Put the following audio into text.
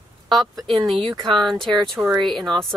Up in the Yukon Territory and also